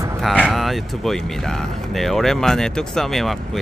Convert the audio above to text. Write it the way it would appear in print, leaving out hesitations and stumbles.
다 유튜버입니다. 네, 오랜만에 뚝섬에 왔고요.